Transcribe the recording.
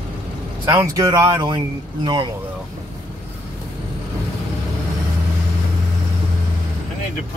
Sounds good idling normal though. I need to put